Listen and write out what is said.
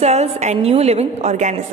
Cells and new living organisms.